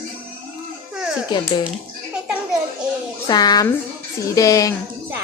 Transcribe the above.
ขี้เกียจเดิน ไม่ต้องเดินเอง สามสีแดง